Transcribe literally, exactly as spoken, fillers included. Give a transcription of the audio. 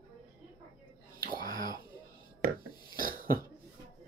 Wow.